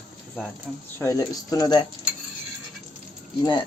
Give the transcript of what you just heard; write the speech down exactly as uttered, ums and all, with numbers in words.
Zaten. Şöyle üstünü de yine.